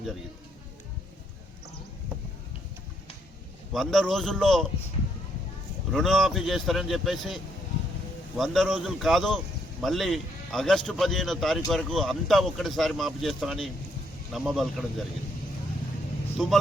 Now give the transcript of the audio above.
జరిగింది. 100 రోజుల్లో రుణమాఫీ చేస్తారని చెప్పేసి 100 రోజులు కాదు, మళ్ళీ ఆగస్టు 15వ తారీఖు వరకు అంతా ఒక్కటిసారి మాఫీ చేస్తామని నమ్మబలకడం జరిగింది. తుమ్మల.